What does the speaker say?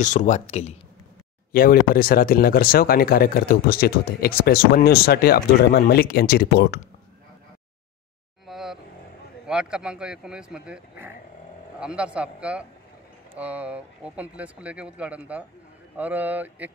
सुरुवात केली. यावेळी परिसरातील नगरसेवक आणि कार्यकर्ते उपस्थित होते. एक्सप्रेस वन न्यूजसाठी अब्दुल रहमान मलिक यांची रिपोर्ट. वार्ड क्रमांक 19 मध्ये आमदार साहब का ओपन प्लेस को लेके उद्घाटन था और एक.